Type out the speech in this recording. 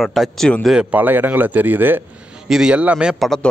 Dutch வந்து பல இடங்களில் தெரியுது. இது எல்லாமே படத்தோட.